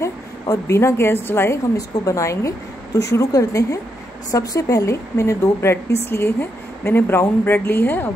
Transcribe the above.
और बिना गैस जलाए हम इसको बनाएंगे। तो शुरू करते हैं। सबसे पहले मैंने 2 ब्रेड पीस लिए हैं। मैंने ब्राउन ब्रेड ली है।